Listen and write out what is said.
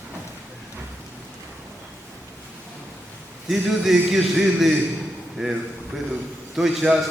Ті люди, які жили в той час.